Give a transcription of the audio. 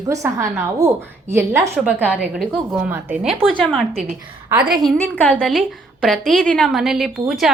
ಸಹ ನಾವು ಎಲ್ಲ ಶುಭ ಕಾರ್ಯಗಳಿಗೂ ಗೋಮಾತೆನೇ ಪೂಜೆ ಮಾಡ್ತೀವಿ. ಆದರೆ ಹಿಂದಿನ ಕಾಲದಲ್ಲಿ ಪ್ರತಿದಿನ ಮನೇಲಿ ಪೂಜೆ.